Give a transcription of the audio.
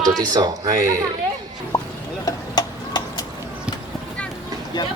ตัวที่ 2 ให้